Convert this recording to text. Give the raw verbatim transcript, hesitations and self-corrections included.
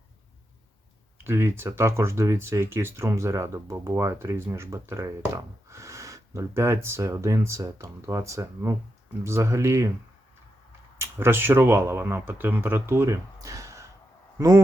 Дивіться, також дивіться, який струм заряду, бо бувають різні ж батареї, там нуль п'ять С, один С, там два С. Ну, взагалі, розчарувала вона по температурі. Ну,